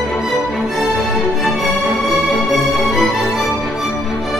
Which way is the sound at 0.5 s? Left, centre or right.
Centre.